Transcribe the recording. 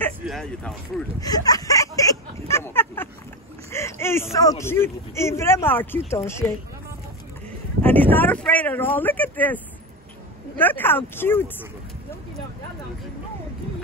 Hein, il est en feu, là. Il est mon pitou. He's so cute. Il est vraiment cute, ton chien. And he's not afraid at all. Look at this. Look how cute.